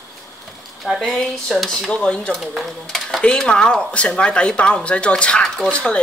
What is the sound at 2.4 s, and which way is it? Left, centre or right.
Speech, centre.